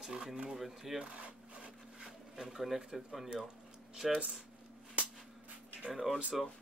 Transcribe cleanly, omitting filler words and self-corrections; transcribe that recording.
So you can move it here and connect it on your chest, and also.